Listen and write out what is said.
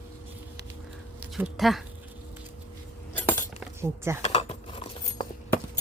좋다. 진짜.